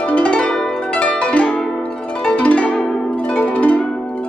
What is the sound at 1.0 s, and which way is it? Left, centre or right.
Zither, left.